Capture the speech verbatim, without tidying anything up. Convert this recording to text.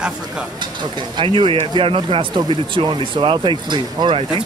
Africa. Okay, I knew it. We are not gonna stop with the two only, so I'll take three. All right.